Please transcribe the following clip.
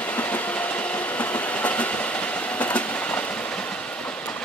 (no speech)